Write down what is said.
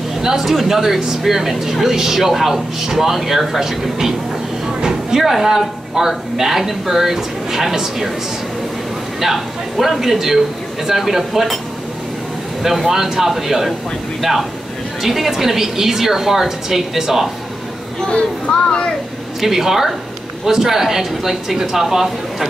Now let's do another experiment to really show how strong air pressure can be. Here I have our Magnum Birds hemispheres. Now, what I'm gonna do is I'm gonna put them one on top of the other. Now, do you think it's gonna be easy or hard to take this off? Hard. It's gonna be hard? Well, let's try that. Andrew, would you like to take the top off?